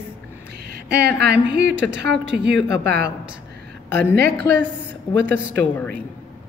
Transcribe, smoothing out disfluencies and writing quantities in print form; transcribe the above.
And I'm here to talk to you about a necklace with a story.